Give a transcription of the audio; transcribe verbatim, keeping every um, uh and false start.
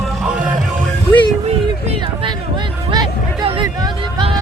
We, we, we are in the way, way.